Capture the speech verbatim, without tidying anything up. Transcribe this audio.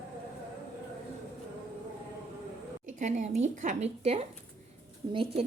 এখানে আমি খামিরটা মেখে।